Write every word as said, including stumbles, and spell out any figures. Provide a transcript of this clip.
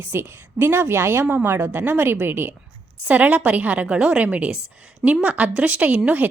ದಿನ ವ್ಯಾಯಾಮ ಮಾಡೋದನ್ನು ಮರಿಬೇಡಿ. ಸರಳ ಪರಿಹಾರಗಳು, ರೆಮಿಡೀಸ್. ನಿಮ್ಮ ಅದೃಷ್ಟ ಇನ್ನೂ.